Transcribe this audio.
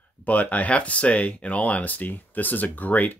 But I have to say, in all honesty, this is a great